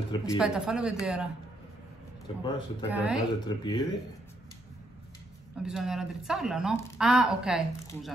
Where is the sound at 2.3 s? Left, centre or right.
Centre.